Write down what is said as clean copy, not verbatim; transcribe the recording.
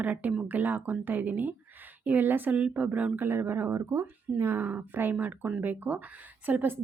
ಮರಾಠಿ ಮೊಗ್ಗೆಲ್ಲ ಹಾಕ್ಕೊತಾ ಇದ್ದೀನಿ. ಇವೆಲ್ಲ ಸ್ವಲ್ಪ ಬ್ರೌನ್ ಕಲರ್ ಬರೋವರೆಗೂ ಫ್ರೈ ಮಾಡ್ಕೊಳ್ಬೇಕು ಸ್ವಲ್ಪ.